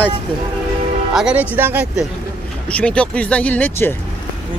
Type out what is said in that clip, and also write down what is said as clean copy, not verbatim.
Qaytibdi. Aka nechidan qaytdi? 3900 dan yil nechi?